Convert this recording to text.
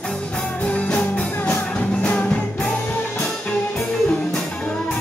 Somebody turned around and shouted, "Play that funky music, white."